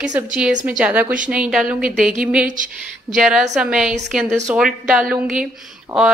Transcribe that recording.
की सब्जी है, इसमें ज़्यादा कुछ नहीं डालूंगी। देगी मिर्च, ज़रा सा मैं इसके अंदर सॉल्ट डालूंगी। और।